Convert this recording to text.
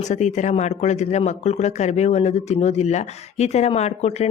ಒಂದ್ಸತಿ ಈ ಥರ ಮಾಡ್ಕೊಳ್ಳೋದ್ರಿಂದ ಮಕ್ಕಳು ಕೂಡ ಕರಿಬೇವು ಅನ್ನೋದು ತಿನ್ನೋದಿಲ್ಲ. ಈ ಥರ ಮಾಡಿಕೊಟ್ರೆ.